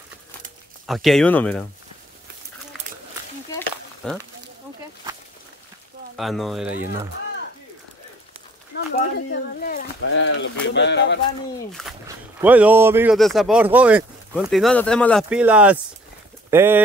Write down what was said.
Aquí hay uno, mira. ¿Un qué? ¿Ah? ¿Un qué? Ah, no, era llenado. No, me voy a. Bueno, amigos de Sabor Joven, continuando, tenemos las pilas.